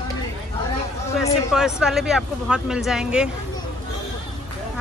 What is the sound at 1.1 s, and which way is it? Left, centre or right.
Speech, centre.